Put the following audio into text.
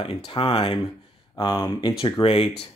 In time, integrate.